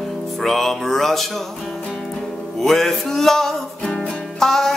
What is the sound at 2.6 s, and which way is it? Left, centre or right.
Music, centre.